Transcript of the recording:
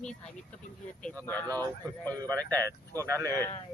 มีสายวิทย์กบินยูไนเต็ด ก็เหมือนเราฝึกปือมาตั้งแต่ช่วงนั้นเลย ใช่